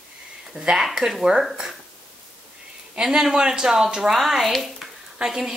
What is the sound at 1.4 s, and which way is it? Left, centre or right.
Speech, centre.